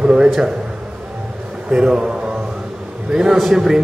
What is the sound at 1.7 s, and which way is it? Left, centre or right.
Speech, centre.